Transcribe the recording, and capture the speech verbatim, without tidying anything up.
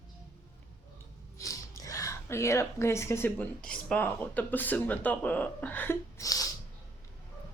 Ang hirap, guys, kasi buntis pa ako. Tapos sumat ako.